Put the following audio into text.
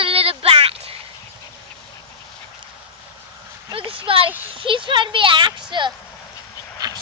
Little bat. Look at Spotty. He's trying to be an actor.